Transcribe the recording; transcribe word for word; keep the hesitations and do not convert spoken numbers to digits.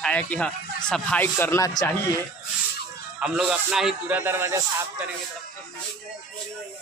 आया कि हाँ सफाई करना चाहिए। हम लोग अपना ही पूरा दरवाज़ा साफ करेंगे तब तो।